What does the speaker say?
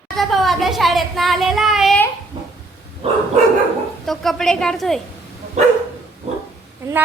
माझा भाऊ आता शाळेत आलेला आहे, तो कपडे काढतोय.